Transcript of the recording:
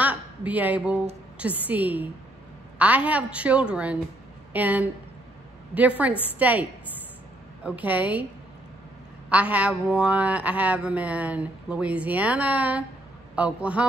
Be able to see. I have children in different states, okay? I have them in Louisiana, Oklahoma.